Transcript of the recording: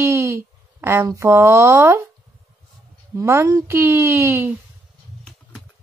M for monkey.